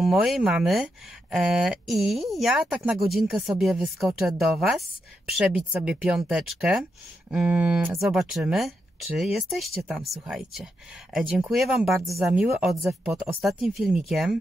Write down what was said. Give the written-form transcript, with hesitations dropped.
Mojej mamy i ja tak na godzinkę sobie wyskoczę do Was, przebić sobie piąteczkę. Zobaczymy, czy jesteście tam, słuchajcie. Dziękuję Wam bardzo za miły odzew pod ostatnim filmikiem.